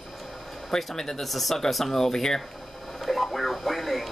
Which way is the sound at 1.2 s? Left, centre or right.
Centre.